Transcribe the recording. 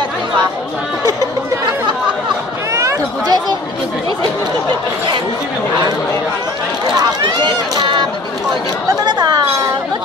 叫姑姐先，叫姑姐先。得得得得。